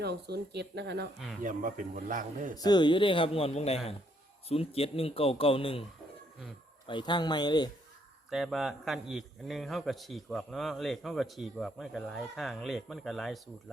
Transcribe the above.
น้อง07นะคะเนาะ อืม เยี่ยมว่าเป็นบนล่างเด้อครับ ซื้ออยู่เด้ครับงวดวงใดฮะ071991 อืม ไปทางใหม่เลย แต่ว่าขั้นอีกอันหนึงเขาก็ฉีกออกเนาะเลขเขาก็ฉีกออกมันก็หลายทางเลขมันก็หลายสูตร